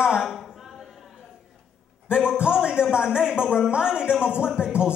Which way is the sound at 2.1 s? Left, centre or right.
Right.